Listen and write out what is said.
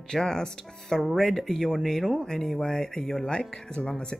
Just thread your needle any way you like, as long as it